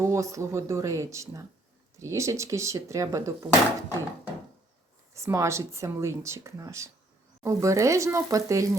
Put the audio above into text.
Дорослого доречна. Трішечки ще треба допомогти. Смажиться млинчик наш. Обережно пательня.